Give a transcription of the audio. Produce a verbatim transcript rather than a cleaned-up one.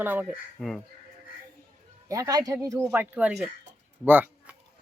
না আমাকে। হুম। একাই ঠেকিয়ে থুবো পাটকে বাড়িকে। বাহ।